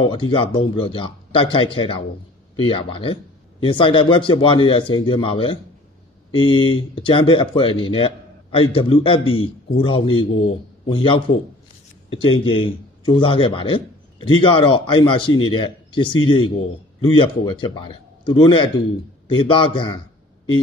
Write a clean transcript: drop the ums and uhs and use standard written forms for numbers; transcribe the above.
အဓိကသုံးပြီးတော့ကြတိုက်ခိုက်ခဲ့တာကိုတွေ့ရပါတယ်။ရင်ဆိုင်တိုက်ပွဲဖြစ်ပွားနေတဲ့အချိန်တွင်းမှာပဲ AA အကြမ်းဖက်အဖွဲ့အနေနဲ့အဲ့ WFP ဂိုဒေါင်တွေကိုဝင်ရောက်ဖို့အကြိမ်ကြိမ်စူးစမ်းခဲ့ပါတယ်။အဓိကတော့အဲ့မှာရှိနေတဲ့ပစ္စည်းတွေကိုလုယက်ဖို့ပဲဖြစ်ပါတယ်။သူတို့နဲ့အတူဒေသခံ AA